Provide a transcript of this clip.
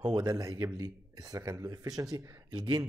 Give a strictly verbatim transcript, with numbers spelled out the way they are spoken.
هو ده اللي هيجيب لي ال second law efficiency. ال gain.